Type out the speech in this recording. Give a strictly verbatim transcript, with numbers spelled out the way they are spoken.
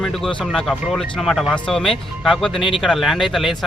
కోసం నాకు అప్రూవల్ వచ్చిన మాట వాస్తవమే. కాకపోతే నేను ఇక్కడ ల్యాండ్ అయితే లేదు సార్.